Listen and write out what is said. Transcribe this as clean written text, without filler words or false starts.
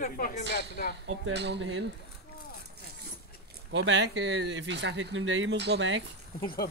Up there on the hill. Go back. If he's not hitting him there, he must go back.